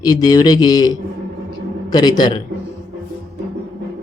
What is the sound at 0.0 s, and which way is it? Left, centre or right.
A man's voice, centre.